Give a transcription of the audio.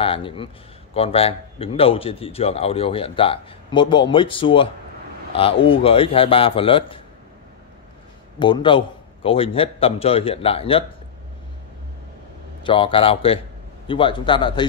Những con vang đứng đầu trên thị trường audio hiện tại. Một bộ mic Shure UGX23 Plus 4 râu, cấu hình hết tầm chơi hiện đại nhất cho karaoke. Như vậy chúng ta đã thấy.